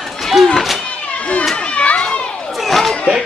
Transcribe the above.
They